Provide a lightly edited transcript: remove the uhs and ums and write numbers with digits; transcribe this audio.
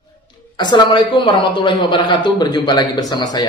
Assalamualaikum warahmatullahi wabarakatuh. Berjumpa lagi bersama saya.